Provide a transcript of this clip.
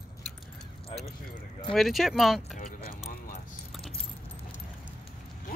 I wish we would have got Way to chipmunk. There would have been one less.